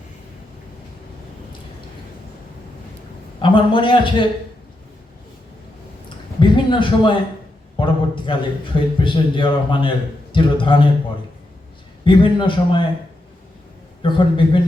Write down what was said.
আমার মনে আছে বিভিন্ন সময় পরবর্তীকালে শহীদ প্রেসিডেন্ট জিয়াউর রহমানের তিরোধানের পরে বিভিন্ন সময়ে যখন বিভিন্ন